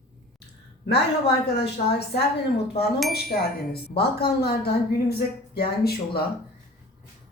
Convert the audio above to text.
Merhaba arkadaşlar, Selvi'nin mutfağına hoş geldiniz. Balkanlardan günümüze gelmiş olan